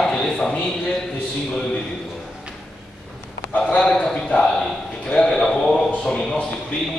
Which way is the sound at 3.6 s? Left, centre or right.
Centre.